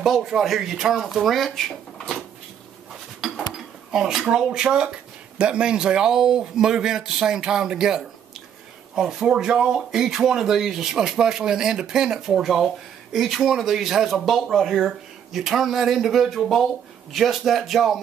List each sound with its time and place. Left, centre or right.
0.0 s speech: centre
3.2 s dishes: centre
4.3 s speech: centre